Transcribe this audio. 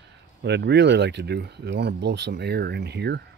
What I'd really like to do is I want to blow some air in here.